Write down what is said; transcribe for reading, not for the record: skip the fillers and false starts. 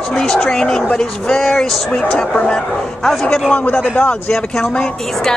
Leash training, but he's very sweet temperament. How's he get along with other dogs? Do you have a kennelmate? He's got